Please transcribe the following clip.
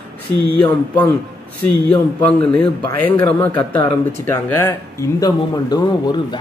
CM bunk CM பங்குன்னு பயங்கரமாக கத்த ஆரம்பிச்சிட்டாங்க. இந்த மூமெண்ட்டும் ஒரு